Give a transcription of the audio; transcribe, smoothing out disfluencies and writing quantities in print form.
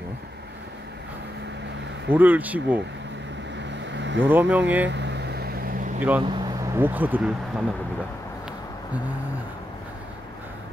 월요일 치고 여러 명의 이런 워커들을 만난 겁니다.